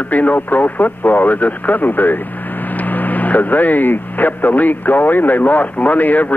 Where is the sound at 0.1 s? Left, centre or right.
Left.